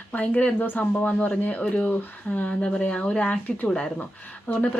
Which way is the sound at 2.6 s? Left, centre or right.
Left.